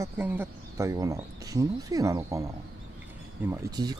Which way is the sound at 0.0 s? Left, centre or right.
Centre.